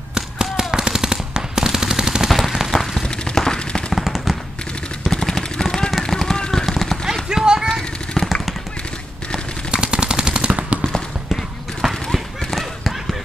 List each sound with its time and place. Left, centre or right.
0.1 s machine gun: centre
2.3 s a sound: centre
2.7 s a sound: centre
3.9 s machine gun: centre
5.0 s machine gun: centre
7.2 s clip-clop: centre
8.1 s machine gun: centre
9.7 s machine gun: centre
11.8 s horse: centre
12.4 s run: centre